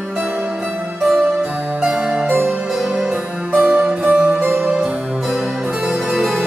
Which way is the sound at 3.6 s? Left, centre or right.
Centre.